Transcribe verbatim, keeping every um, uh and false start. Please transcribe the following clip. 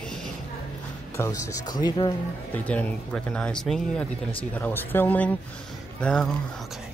Coast is clear. They didn't recognize me. I didn't see that I was filming. Now, okay.